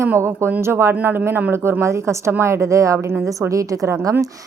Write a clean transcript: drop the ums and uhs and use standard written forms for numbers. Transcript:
முகம் கொஞ்சம் வாடினாலுமே நம்மளுக்கு ஒரு மாதிரி கஷ்டமாயிடுது அப்படின்னு வந்து சொல்லிட்டு இருக்கிறாங்க.